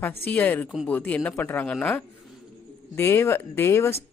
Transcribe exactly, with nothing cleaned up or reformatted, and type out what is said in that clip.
பசியாக இருக்கும்போது என்ன பண்ணுறாங்கன்னா, தேவ தேவ.